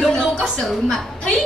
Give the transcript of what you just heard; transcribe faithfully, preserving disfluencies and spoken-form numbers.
Luôn luôn có sự mà thí.